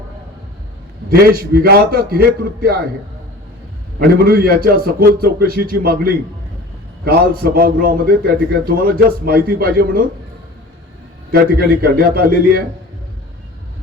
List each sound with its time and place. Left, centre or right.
1.3 s a man's voice: right
3.9 s a man's voice: right
11.3 s a man's voice: right